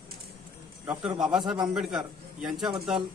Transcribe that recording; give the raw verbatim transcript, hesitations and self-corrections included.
Doctor Babasaheb Ambedkar यांच्याबद्दल.